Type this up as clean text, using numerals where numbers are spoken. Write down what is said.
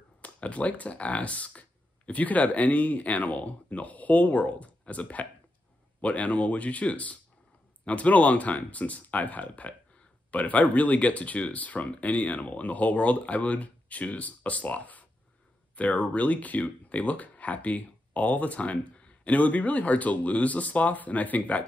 I'd like to ask, if you could have any animal in the whole world as a pet, what animal would you choose? Now, it's been a long time since I've had a pet, but if I really get to choose from any animal in the whole world, I would choose a sloth. They're really cute. They look happy all the time, and it would be really hard to lose a sloth, and I think that